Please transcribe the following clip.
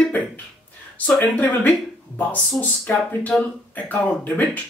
Paid. So entry will be Basu's capital account debit.